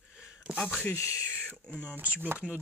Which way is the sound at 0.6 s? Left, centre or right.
Left.